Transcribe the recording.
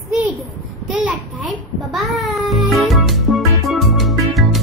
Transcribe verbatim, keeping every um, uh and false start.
Video. Till that time, bye bye.